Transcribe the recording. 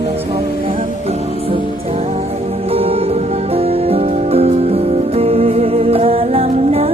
ชมน้ำปิงสุขใจ เบื่อลำน้